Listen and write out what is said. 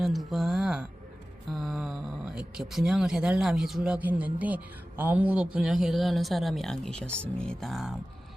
누가 이렇게 분양을 해달라 하면 해주려고 했는데 아무도 분양해달라는 사람이 안 계셨습니다.